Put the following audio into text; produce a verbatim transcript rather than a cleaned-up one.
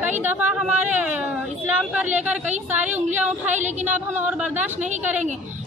कई दफ़ा हमारे इस्लाम पर लेकर कई सारी उंगलियां उठाई, लेकिन अब हम और बर्दाश्त नहीं करेंगे।